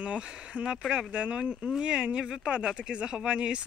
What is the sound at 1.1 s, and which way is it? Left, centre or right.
Speech, right.